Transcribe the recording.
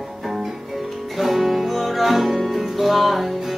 คำว่ารักมันกลาย